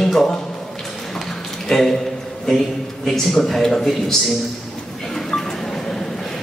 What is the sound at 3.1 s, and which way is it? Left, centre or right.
A man's voice, centre.